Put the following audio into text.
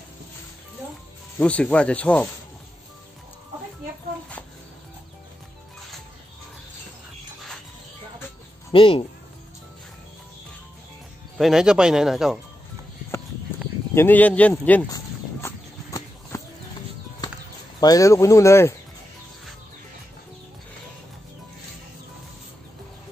รู้สึกว่าจะชอบ เอาไปเก็บก่อน มิ่ง ไปไหนจะไปไหนนะเจ้า เย็นนี่เย็นเย็นเย็น ไปเลยลูกไปนู่นเลย